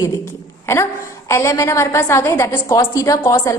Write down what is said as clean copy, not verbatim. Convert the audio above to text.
ये देखिए, है ना, LMN हमारे पास आ गए, that is cos theta, cos alpha.